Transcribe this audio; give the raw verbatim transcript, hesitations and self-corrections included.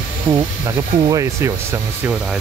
部哪个部位是有生锈的，还